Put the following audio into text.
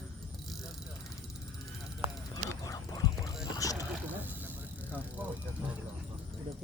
বড় বড় বড় বড়।